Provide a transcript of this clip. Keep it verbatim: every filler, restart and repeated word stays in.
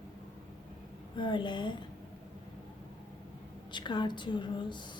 Böyle çıkartıyoruz.